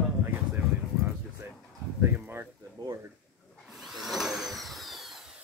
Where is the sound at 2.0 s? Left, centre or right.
Right.